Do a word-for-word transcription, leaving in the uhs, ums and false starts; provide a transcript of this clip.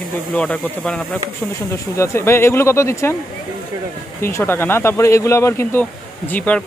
কিন্তু এগুলো অর্ডার করতে পারেন আপনারা। খুব সুন্দর সুন্দর শুজ আছে। ভাই এগুলো কত দিচ্ছেন? তিনশো টাকা না? তারপরে এগুলো আবার কিন্তু জিপার।